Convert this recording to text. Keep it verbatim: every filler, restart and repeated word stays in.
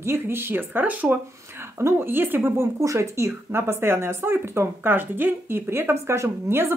Веществ. Хорошо. Ну, если мы будем кушать их на постоянной основе, притом каждый день, и при этом, скажем, не